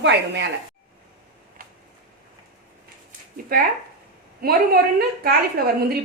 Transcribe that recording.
ஆயிடும் மேலே. இப்போ மொறு மொறுன்னு காலிஃப்ளவர் முந்திரி.